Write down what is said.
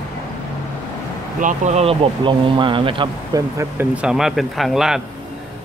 ล็อกแล้วก็ระบบลงมานะครับเป็นสามารถเป็นทางลาด